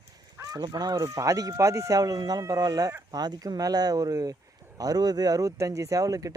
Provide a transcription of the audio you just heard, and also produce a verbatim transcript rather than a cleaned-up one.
சொல்லப்போனால் ஒரு பாதிக்கு பாதி சேவல் இருந்தாலும் பரவாயில்ல, பாதிக்கும் மேலே ஒரு அறுபது அறுபத்தஞ்சி சேவலுக்கிட்ட.